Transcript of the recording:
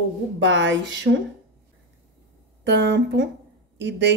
Fogo baixo, tampo e deixo.